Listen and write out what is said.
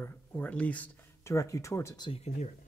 Or at least direct you towards it so you can hear it.